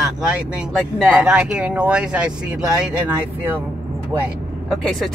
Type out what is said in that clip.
Not lightning. Like meh. But I hear noise, I see light, and I feel wet. Okay, so.